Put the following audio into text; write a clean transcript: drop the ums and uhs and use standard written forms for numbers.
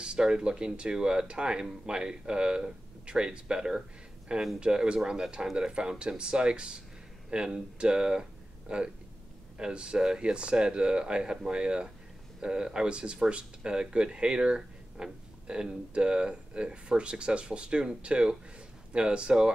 Started looking to time my trades better, and it was around that time that I found Tim Sykes, and as he had said, I had my I was his first good hater, and first successful student too. So.